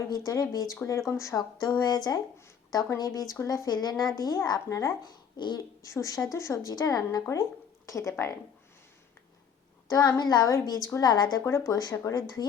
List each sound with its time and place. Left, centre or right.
0.3 s a woman's voice: left
1.5 s a woman's voice: left
5.4 s speech: left
6.0 s a woman's voice: left
9.9 s a woman's voice: left
10.5 s a woman's voice: left
11.3 s speech: left
11.6 s a woman's voice: left